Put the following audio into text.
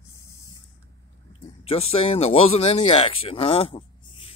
Just saying there wasn't any action, huh?